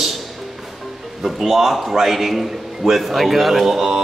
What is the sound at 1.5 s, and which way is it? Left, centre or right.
A man's voice, centre.